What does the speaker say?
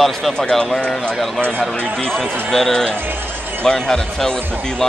Lot of stuff I got to learn. I got to learn how to read defenses better and learn how to tell what the D-line.